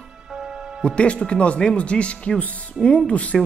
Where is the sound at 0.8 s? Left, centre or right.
Left.